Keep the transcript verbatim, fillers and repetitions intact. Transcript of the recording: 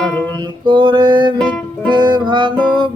করে মিথ্যে ভালো।